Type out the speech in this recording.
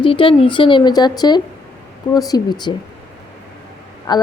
সিঁড়িটা নিচে নেমে যাচ্ছে পুরো সি বিচে।